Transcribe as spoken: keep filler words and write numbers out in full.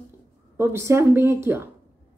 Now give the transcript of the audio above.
Observem bem aqui, ó.